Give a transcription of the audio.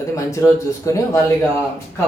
మంచి రోజు చూసుకొని వాళ్ళు ఇక.